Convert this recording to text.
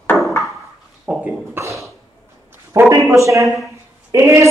Okay, 14 question है, इन